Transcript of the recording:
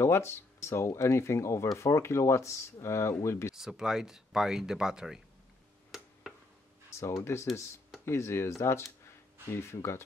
Kilowatts. So anything over 4 kilowatts will be supplied by the battery. So this is easy as that. If you got